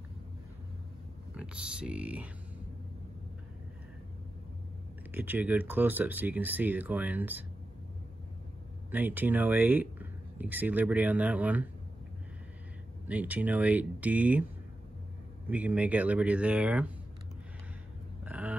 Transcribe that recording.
Let's see. Get you a good close-up so you can see the coins. 1908. You can see Liberty on that one. 1908 D. You can make out Liberty there.